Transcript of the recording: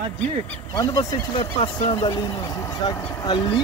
Nadir, quando você estiver passando ali no zigue-zague, ali.